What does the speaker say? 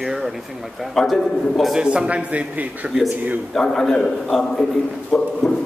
Or anything like that? I don't think it would be possible. Sometimes they pay tribute to you. I know. What